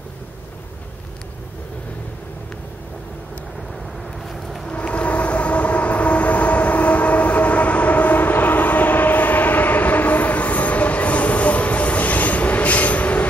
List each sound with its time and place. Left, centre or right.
4.6 s train: left